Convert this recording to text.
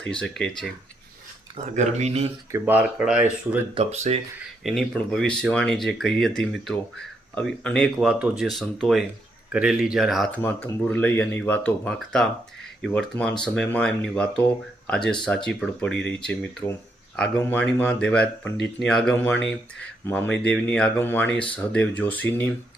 થઈ શકે છે. આ ગરમીની કે બાર કળાએ સૂરજ તપશે એની પણ ભવિષ્યવાણી જે કહી હતી મિત્રો. આવી અનેક વાતો જે સંતોએ કરેલી, જ્યારે હાથમાં તંબુર લઈ અને એ વાતો ભાંખતા, એ વર્તમાન સમયમાં એમની વાતો આજે સાચી પણ પડી રહી છે મિત્રો. આગમવાણીમાં દેવાયત પંડિતની આગમવાણી, મામઈદેવની આગમવાણી, સહદેવ જોશીની.